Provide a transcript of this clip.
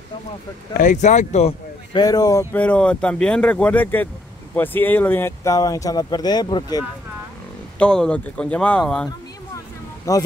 Exacto. Pero también recuerde que, pues sí, ellos lo estaban echando a perder porque todo lo que conllevaba.